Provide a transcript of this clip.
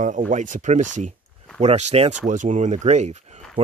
White supremacy, what our stance was when we're in the grave.